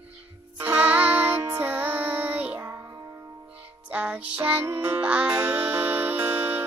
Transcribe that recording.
ถ้าเธออยาก จากฉันไป